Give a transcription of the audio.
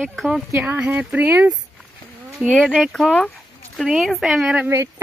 देखो क्या है प्रिंस, ये देखो प्रिंस है मेरा बेटा।